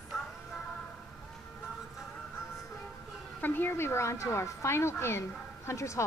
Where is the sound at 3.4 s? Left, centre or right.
Left.